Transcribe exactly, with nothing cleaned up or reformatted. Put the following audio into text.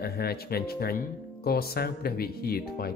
អាហារឆ្ងាញ់ឆ្ងាញ់ កសាងព្រះវិហារថ្វាយ។